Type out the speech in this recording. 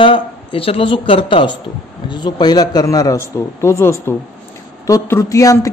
याच्यातला जो कर्ता असतो, म्हणजे जो पहिला करणारा असतो, तो जो असतो तो तृतीयांत.